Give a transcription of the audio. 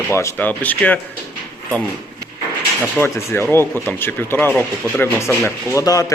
Бачите, а пічки там на протязі року там, чи півтора року потрібно все в них вкладати.